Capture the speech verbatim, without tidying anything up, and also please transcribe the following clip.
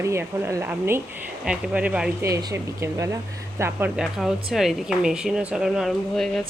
এখন আর লাভ নেই, একেবারে বাড়িতে এসে বিকেলবেলা তারপর দেখা হচ্ছে। আর এদিকে মেশিনও চালানো আরম্ভ হয়ে গেছে।